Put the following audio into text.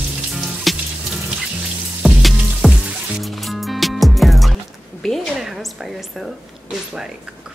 Yo, being in a house by yourself is like